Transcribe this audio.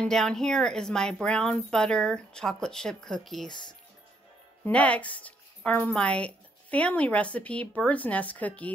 And down here is my brown butter chocolate chip cookies. Next are my family recipe bird's nest cookies.